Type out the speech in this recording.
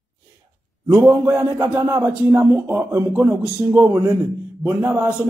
Lubongoya ne Katana abakiinamu omukono ogusinga obunene bonna basome.